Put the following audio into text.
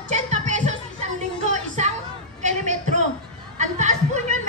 80 pesos isang linggo, isang kilometro. Ang taas po yun.